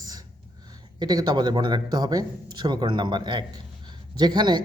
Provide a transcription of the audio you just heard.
এটা কিন্তু আমাদের মনে রাখতে হবে, সমীকরণ নাম্বার 1, যেখানে।